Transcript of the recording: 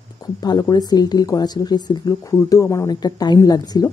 খুব ভালো করে সিল টিল করা ছিল, সেই সিলগুলো খুলতেও আমার অনেকটা টাইম লাগছিল।